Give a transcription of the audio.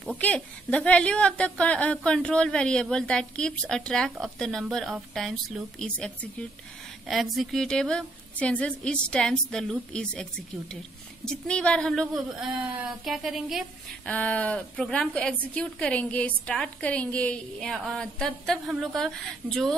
Okay, the value of the control variable that keeps a track of the number of times loop is executable changes each times the loop is executed. जितनी बार हम लोग क्या करेंगे, programme को execute करेंगे, start करेंगे, तब तब हम लोग का जो।